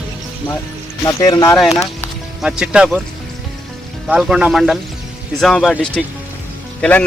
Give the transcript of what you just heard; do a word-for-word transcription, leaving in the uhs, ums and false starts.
మా నా పేరు నారాయణ, మా చిట్టాపూర్, బాల్కొండ మండల్, నిజామాబాద్ డిస్టిక్, తెలంగాణ.